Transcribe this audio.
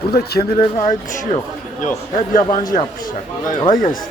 Burada kendilerine ait bir şey yok. Yok. Hep yabancı yapmışlar. Kolay gelsin.